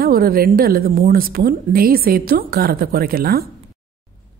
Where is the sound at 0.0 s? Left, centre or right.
Right.